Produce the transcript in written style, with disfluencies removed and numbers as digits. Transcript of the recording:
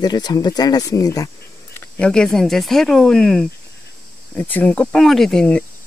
들을 전부 잘랐습니다. 여기에서 이제 새로운 지금 꽃봉오리도